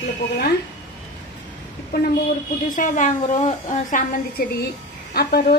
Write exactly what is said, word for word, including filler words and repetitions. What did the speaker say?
போகலாம். இப்போ நம்ம ஒரு புதுசாக வாங்குகிறோம் சாமந்தி செடி. அப்போ ரோஜா.